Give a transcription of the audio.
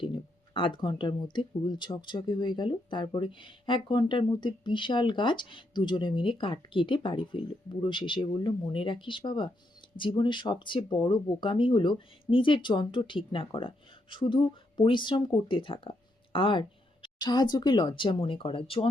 নেব। আধ ঘন্টার মধ্যে কুড়ুল চকচকে হয়ে গেল। তারপরে 1 ঘন্টার মধ্যে বিশাল গাছ দুজনে মিলে কাঠ কেটে বাড়ি ফিরল। বুড়ো শেষে বলল, মনে রাখিস বাবা, জীবনের সবচেয়ে বড় বোকামি হলো নিজের যন্ত্র ঠিক না করা, শুধু পরিশ্রম করতে থাকা আর সাহায্যকে লজ্জা মনে করা।